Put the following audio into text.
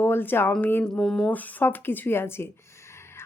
Chowmein, momo সব কিছুই আছে।